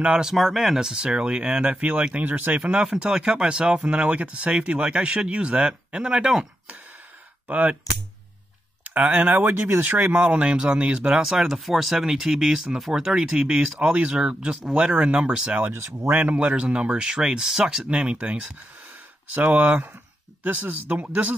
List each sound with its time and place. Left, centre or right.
0.0 s speech: centre
0.3 s speech: centre; by 2.6 s right
2.6 s speech: centre
8.8 s speech: right
15.7 s speech: right
16.1 s speech: right
16.3 s speech: centre
17.9 s speech: right